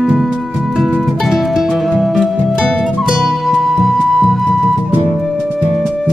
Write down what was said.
(no speech)